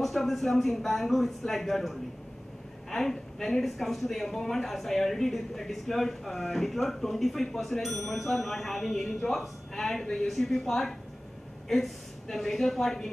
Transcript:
Most of the slums in Bangalore, it's like that only. And when it comes to the empowerment, as I already declared 25% women are not having any jobs, and the SUP part, it's the major part we